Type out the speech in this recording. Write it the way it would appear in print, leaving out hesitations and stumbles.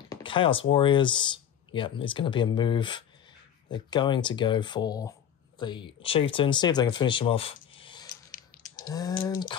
Chaos Warriors. Yep, it's going to be a move. They're going to go for the Chieftain. See if they can finish him off. And